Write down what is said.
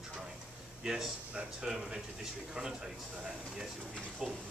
Train. Yes, that term Adventure District connotates that, and yes, it would be important.